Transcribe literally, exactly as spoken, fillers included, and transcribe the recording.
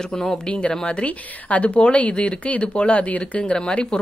இருக்கணும் அப்படிங்கிற மாதிரி, அது போல இது இருக்கு, இது போல அது இருக்குங்கிற மாதிரி.